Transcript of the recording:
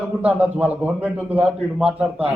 అనుకుంటా అనొచ్చు, వాళ్ళ గవర్నమెంట్ ఉంది కాబట్టి వీడు మాట్లాడతా.